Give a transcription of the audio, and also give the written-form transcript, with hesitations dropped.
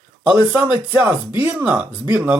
Але саме ця збірна, збірна.